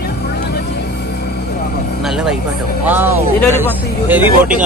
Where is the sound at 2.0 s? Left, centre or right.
Centre.